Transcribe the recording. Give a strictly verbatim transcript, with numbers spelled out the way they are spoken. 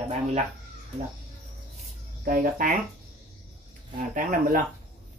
ba mươi lăm. Cây có tán, à, tán năm mươi lăm.